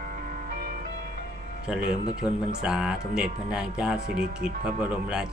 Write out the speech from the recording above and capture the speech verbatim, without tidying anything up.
เฉลิมพระชนมพรรษา สมเด็จพระนางเจ้าสิริกิติ์พระบรมรา